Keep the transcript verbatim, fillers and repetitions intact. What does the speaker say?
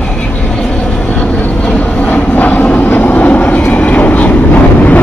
(no speech)